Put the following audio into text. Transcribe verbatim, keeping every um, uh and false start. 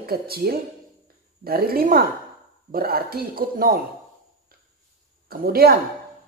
Kecil dari lima, berarti ikut nol. Kemudian.